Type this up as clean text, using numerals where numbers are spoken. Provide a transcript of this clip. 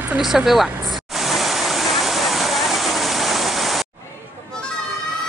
Swn i isio fy wat.